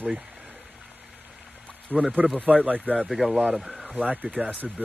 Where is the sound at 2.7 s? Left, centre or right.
Right.